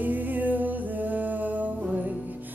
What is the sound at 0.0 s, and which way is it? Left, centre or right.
Music, right.